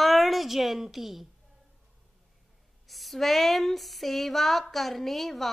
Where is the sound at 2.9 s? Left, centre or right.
Centre.